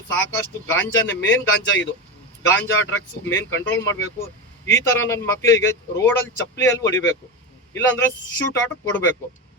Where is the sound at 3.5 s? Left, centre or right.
Left.